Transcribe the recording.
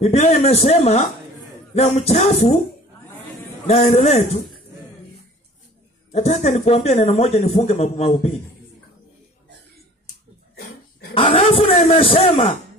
Biblia imesema na mchafu na endelee tu. Nataka nikuambie neno moja nifunge mahubiri. Alafu na imesema.